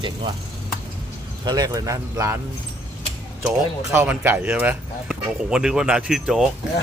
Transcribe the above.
เจ๋งว่ะ เขาเรียกเลยนะ ร้าน โจ๊กข้าวมันไก่ใช่ไหมโอ้ผมก็นึกว่านะชื่อโจ๊ก